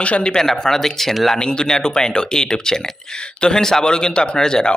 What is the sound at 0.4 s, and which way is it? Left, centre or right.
Speech, centre.